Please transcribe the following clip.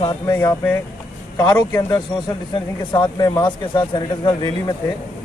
साथ में यहाँ पे कारों के अंदर सोशल डिस्टेंसिंग के साथ में मास्क के साथ सैनिटाइजर के साथ रैली में थे।